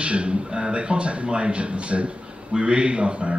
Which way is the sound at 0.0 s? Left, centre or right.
Right.